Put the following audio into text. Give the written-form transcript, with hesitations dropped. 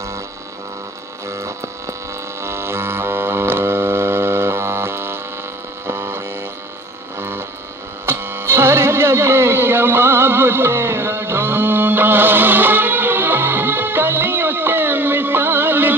हर जगह जवाब तेरा ढूंढा, कलियों से मिसाल।